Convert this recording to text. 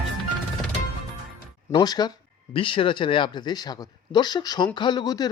নমস্কার, বিশ্বের রচনায় আপনাদের স্বাগত। দর্শক, সংখ্যালঘুদের